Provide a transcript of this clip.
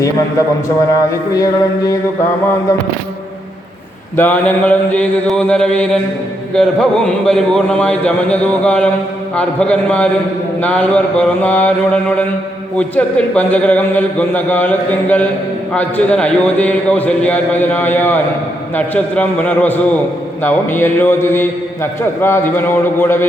സീമന്ത പുംസവനാദി ക്രിയകളും ചെയ്തു കാമാന്തം ദാനങ്ങളും ചെയ്തു നരവീരൻ. ഗർഭവും പരിപൂർണമായി ചമഞ്ഞതു കാലം അർഭകന്മാരും നാൽവർ പിറന്നാരുടനുടൻ ഉച്ചത്തിൽ പഞ്ചഗ്രഹം നിൽക്കുന്ന കാലത്തിങ്കൽ അച്യുതൻ അയോധ്യയിൽ കൗസല്യാത്മജനായാൻ. നക്ഷത്രം പുനർവസു നവമിയല്ലോ തിഥി നക്ഷത്രാധിപനോടുകൂടവേ.